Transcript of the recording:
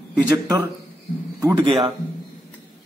Ejector टूट गया।